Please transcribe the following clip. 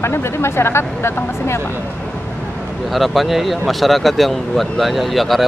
Berarti masyarakat datang ke sini ya, Pak? Ya, harapannya iya, masyarakat yang buat belanja, ya.